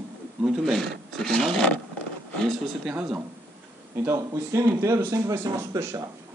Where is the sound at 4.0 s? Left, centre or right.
Right.